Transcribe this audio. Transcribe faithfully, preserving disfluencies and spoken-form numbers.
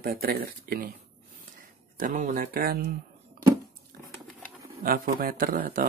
Baterai ini. Kita menggunakan avometer atau